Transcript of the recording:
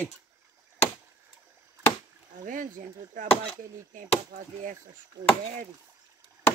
Tá vendo, gente? O trabalho que ele tem para fazer essas colheres.